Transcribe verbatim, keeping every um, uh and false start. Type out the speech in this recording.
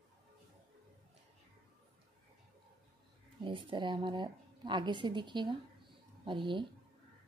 इस तरह हमारा आगे से दिखेगा और ये।